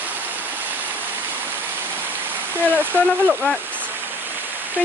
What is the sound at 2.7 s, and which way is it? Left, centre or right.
Speech, right.